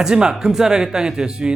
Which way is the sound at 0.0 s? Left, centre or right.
Centre.